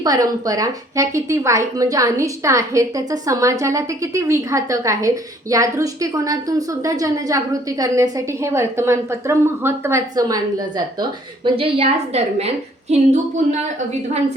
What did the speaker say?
परंपरा ह्या किती वाईट म्हणजे अनिष्ट आहेत, त्याचं समाजाला ते किती विघातक आहेत, या दृष्टिकोनातून सुद्धा जनजागृती करण्यासाठी हे वर्तमानपत्र महत्त्वाचं मानलं जातं. म्हणजे याच दरम्यान हिंदू पुनर्विधवांचे.